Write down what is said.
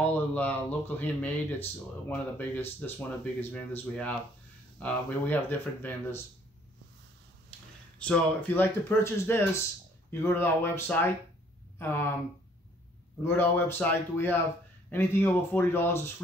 All local handmade. It's one of the biggest. This one of the biggest vendors we have. We have different vendors. So if you'd like to purchase this, you go to our website. Go to our website. We have anything over $40 is free.